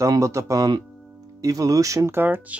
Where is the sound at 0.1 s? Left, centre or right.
Right.